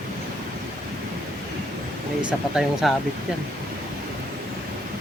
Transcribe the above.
May isa pa tayong sabit yan.